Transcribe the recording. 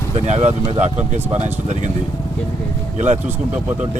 ఇద్దరు న్యాయవాదుల మీద అక్రమ కేసు బనాయించడం జరిగింది. ఇలా చూసుకుంటూ పోతుంటే.